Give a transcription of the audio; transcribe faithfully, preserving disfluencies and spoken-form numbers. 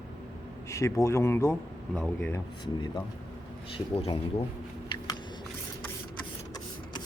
십오 정도 나오게 했습니다. 십오 정도.